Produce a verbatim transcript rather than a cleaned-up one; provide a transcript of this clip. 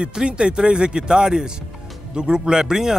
trinta e três hectares do Grupo Lebrinha.